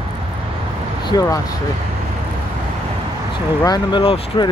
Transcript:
Huron Street. So right in the middle of the street.